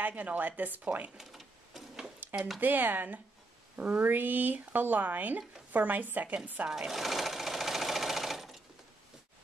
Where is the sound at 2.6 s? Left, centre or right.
Right.